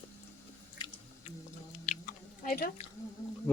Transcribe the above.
এটা।